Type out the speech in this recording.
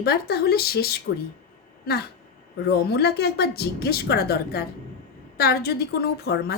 এবার তাহলে শেষ করি। না, রমলাকে একবার জিজ্ঞেস করা দরকার, তার যদি কোনো ফরমাস।